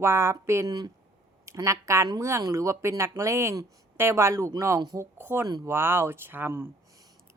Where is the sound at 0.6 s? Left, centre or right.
Right.